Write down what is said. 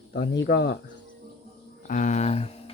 ตอนนี้ก็